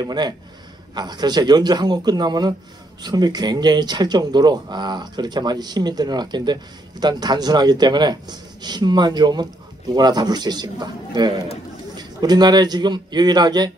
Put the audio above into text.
때문에 그래서 연주 한 곡 끝나면은 숨이 굉장히 찰 정도로 그렇게 많이 힘이 드는 악기인데 일단 단순하기 때문에 힘만 좋으면 누구나 다 불 수 있습니다. 네. 우리나라에 지금 유일하게.